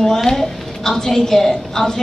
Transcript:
What? I'll take it. I'll take.